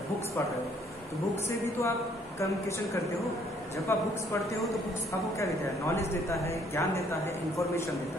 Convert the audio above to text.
Books पढ़ रहे हो तो बुक्स से भी तो आप कम्युनिकेशन करते हो। जब आप बुक्स पढ़ते हो तो बुक्स आपको क्या देता है? नॉलेज देता है, ज्ञान देता है, इंफॉर्मेशन देता है।